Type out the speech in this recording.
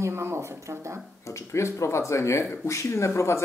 Nie ma mowy, prawda? Znaczy tu jest prowadzenie, usilne prowadzenie.